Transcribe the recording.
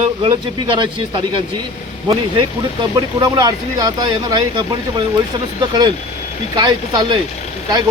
गळचेपी करायची स्थानिकांची. म्हणून हे कुठे कंपनी कुणामुळे अडचणीत आता येणार आहे, कंपनीच्या वरिष्ठांना सुद्धा कळेल की काय इथं चाललंय, की काय.